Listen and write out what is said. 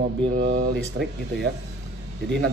Mobil listrik gitu ya. Jadi nanti